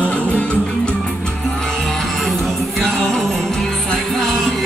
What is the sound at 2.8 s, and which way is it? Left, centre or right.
Music, centre.